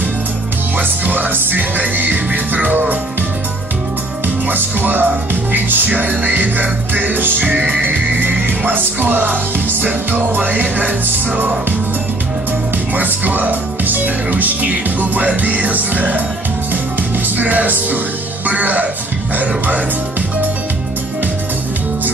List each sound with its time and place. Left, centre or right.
0.7 s music: right
4.5 s music: right
12.9 s music: right
17.4 s music: right